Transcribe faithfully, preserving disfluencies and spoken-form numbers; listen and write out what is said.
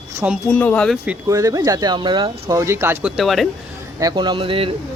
সম্পূর্ণভাবে ফিট করে দেবে, যাতে আপনারা সহজেই কাজ করতে পারেন। এখন আমাদের।